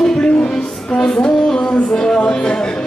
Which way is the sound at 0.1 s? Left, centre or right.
Left.